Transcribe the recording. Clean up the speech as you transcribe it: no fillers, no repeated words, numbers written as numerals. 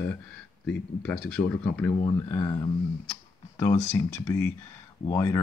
The Plastic Soldier Company one does seem to be wider.